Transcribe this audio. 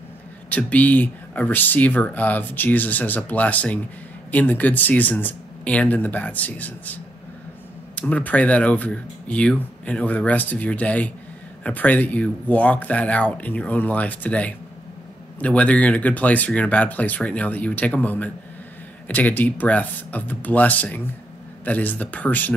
To be a receiver of Jesus as a blessing in the good seasons and in the bad seasons. I'm going to pray that over you and over the rest of your day. I pray that you walk that out in your own life today. That whether you're in a good place or you're in a bad place right now, that you would take a moment and take a deep breath of the blessing that is the person